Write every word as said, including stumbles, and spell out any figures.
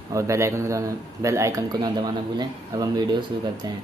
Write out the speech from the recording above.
और bell icon को दबाना बेल आइकन को ना दबाना भूलें। अब हम वीडियो शुरू करते हैं।